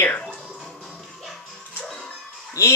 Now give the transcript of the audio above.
Here.